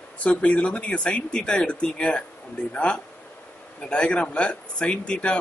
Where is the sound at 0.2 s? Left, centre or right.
Left.